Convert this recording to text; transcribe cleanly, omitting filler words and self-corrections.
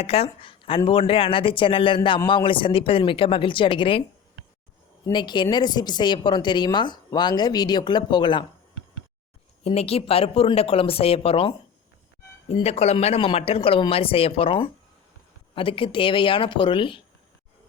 வணக்கம். அன்பு ஒன்றே அனாதை சேனல்ல இருந்து அம்மா உங்களை சந்திப்பதில் மிக்க மகிழ்ச்சி அடைகிறேன். இன்றைக்கி என்ன ரெசிபி செய்ய போகிறோம் தெரியுமா? வாங்க வீடியோக்குள்ளே போகலாம். இன்றைக்கி பருப்பு உருண்டை குழம்பு செய்ய போகிறோம். இந்த குழம்பை நம்ம மட்டன் குழம்பு மாதிரி செய்ய போகிறோம். அதுக்கு தேவையான பொருள்.